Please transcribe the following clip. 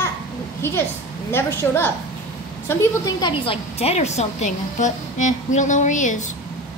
He just never showed up. Some people think that he's like dead or something, but we don't know where he is.